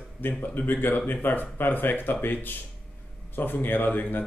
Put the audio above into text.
Du bygger din perfekta pitch som fungerar dygnet.